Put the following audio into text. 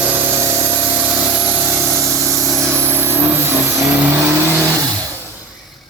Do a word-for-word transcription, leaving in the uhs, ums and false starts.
(no speech)